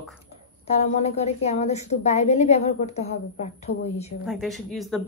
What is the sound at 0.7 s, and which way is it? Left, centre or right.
A woman's voice, centre.